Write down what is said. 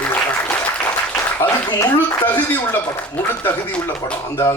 அதுக்கு முழு தகுதி உள்ள படம், முழு தகுதி உள்ள படம். அந்த.